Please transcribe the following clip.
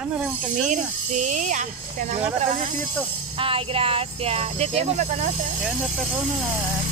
Miren, sí, se Yo la felicito. Ay, gracias. ¿De tiempo me conoce? Es una persona.